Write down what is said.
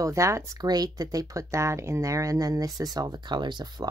So that's great that they put that in there. And then this is all the colors of floss.